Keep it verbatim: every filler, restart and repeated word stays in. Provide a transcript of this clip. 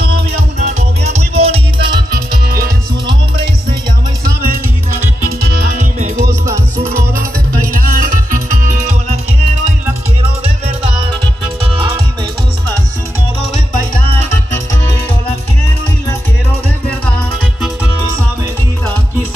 Novia, una novia muy bonita, tiene su nombre y se llama Isabelita. A mí me gusta su modo de bailar y yo la quiero y la quiero de verdad. A mí me gusta su modo de bailar y yo la quiero y la quiero de verdad. Isabelita.